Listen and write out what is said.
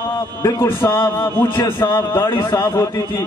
बिल्कुल साफ, मूछें साफ, दाढ़ी साफ होती थी।